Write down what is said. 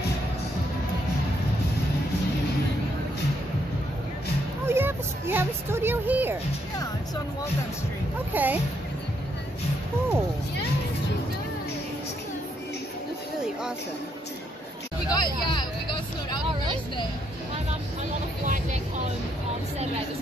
Oh, you have a studio here. Yeah, it's on Waltham Street. Okay. Cool. Yeah, she does. That's really awesome. We got snowed out the first day. I'm on a flight back home on Saturday.